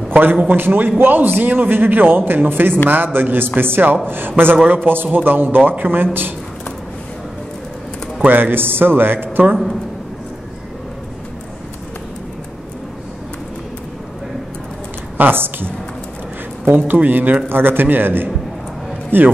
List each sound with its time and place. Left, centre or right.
0.1 s a man's voice: right
8.2 s a man's voice: right
15.1 s a man's voice: right